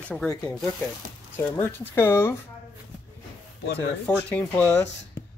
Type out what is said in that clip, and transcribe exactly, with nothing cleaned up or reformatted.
Some great games. Okay, so Merchant's Cove. It's a fourteen plus.